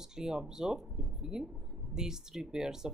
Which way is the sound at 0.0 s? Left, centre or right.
Centre.